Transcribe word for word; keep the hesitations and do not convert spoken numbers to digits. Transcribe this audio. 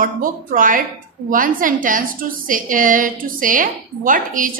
Notebook, write one sentence to say, uh, to say what each.